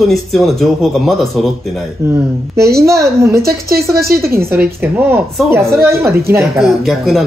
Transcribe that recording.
当に必要な情報がまだ揃ってない。うん。で、今もうめちゃくちゃ忙しい時にそれ来ても、いや、それは今できないから。逆な。